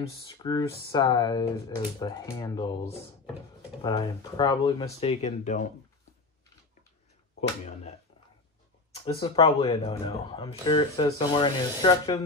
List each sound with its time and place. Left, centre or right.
0.0 s speech: centre
8.9 s speech: centre